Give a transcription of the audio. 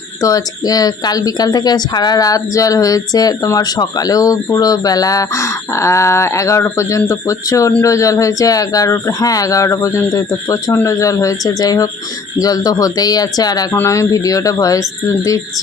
তো আজকে কাল বিকাল থেকে সারা রাত জল হয়েছে, তোমার সকালেও পুরো বেলা 11টা পর্যন্ত প্রচণ্ড জল হয়েছে। 11টা, হ্যাঁ 11টা পর্যন্ত তো প্রচণ্ড জল হয়েছে। যাই হোক, জল তো হতেই আছে। আর এখন আমি ভিডিওটা ভয়েস দিচ্ছি।